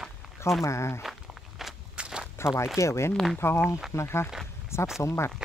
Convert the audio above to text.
เข้ามา ถวายแก้วแหวนเงินทองนะคะ ทรัพย์สมบัติ